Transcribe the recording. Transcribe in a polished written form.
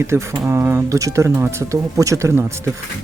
До 14 по 14.